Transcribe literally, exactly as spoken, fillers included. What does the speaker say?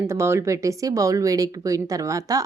Bowl పెట్టేసి bowl వేడెక్కిపోయిన తర్వాత.